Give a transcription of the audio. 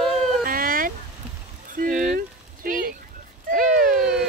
1, 2, 3.